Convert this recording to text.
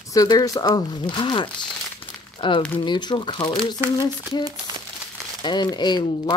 So there's a lot of neutral colors in this kit and a lot.